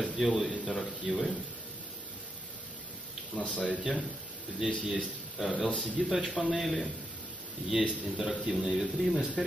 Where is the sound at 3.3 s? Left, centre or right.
Left.